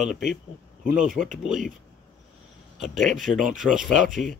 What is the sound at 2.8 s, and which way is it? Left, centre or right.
Speech, centre.